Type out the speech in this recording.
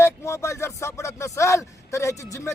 एक मोबाईल जर सापडत नसेल तर ह्याची जिम्मेदारी.